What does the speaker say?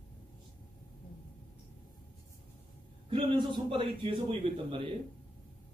그러면서 손바닥이 뒤에서 보이고 있단 말이에요.